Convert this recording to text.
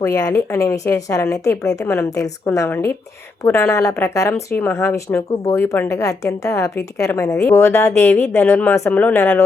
పోయాలి అనే విశేషాలను అయితే ఇప్పుడైతే మనం తెలుసుకుందామండి. పురాణాల ప్రకారం శ్రీ మహావిష్ణువుకు భోగి పండుగ అత్యంత ప్రీతికరమైనది. గోదాదేవి ధనుర్మాసంలో నెల